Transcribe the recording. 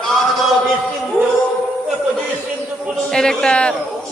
এটা একটা।